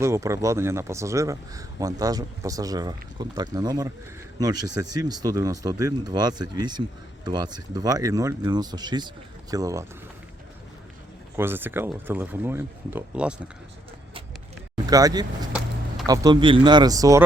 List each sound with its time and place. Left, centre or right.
0.0 s a man's voice: centre
11.3 s a man's voice: centre
14.8 s a man's voice: centre